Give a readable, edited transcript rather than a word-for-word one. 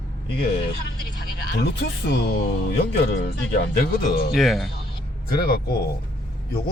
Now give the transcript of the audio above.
이게 블루투스 연결을 이게 안 되거든. 예. 그래갖고 요거.